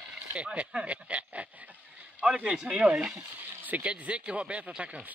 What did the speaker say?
Olha direitinho aí, olha. Você quer dizer que Roberta tá cansada?